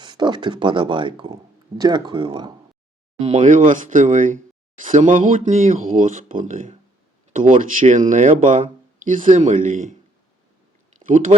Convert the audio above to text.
Ставте вподобайку. Дякую вам. Милостивий, всемогутній Господи, творче неба і землі. У